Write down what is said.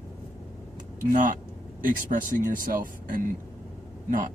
Not expressing yourself and not